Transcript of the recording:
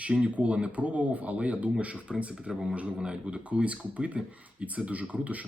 Ще ніколи не пробував, але я думаю, що в принципі треба, можливо, навіть буде колись купити. І це дуже круто, що